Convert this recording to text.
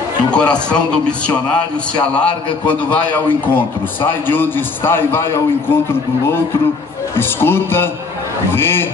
Que o coração do missionário se alarga quando vai ao encontro, sai de onde está e vai ao encontro do outro, escuta, vê.